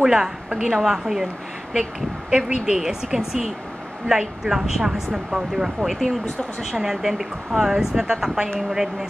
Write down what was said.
Pula pag ginawa ko yun. Like, every day, as you can see, light lang siya kasi nag-powder ako. Ito yung gusto ko sa Chanel din because natatakpan niya yung redness.